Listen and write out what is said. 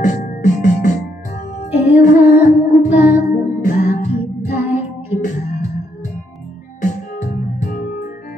Ewan ko ba kung bakit type kita.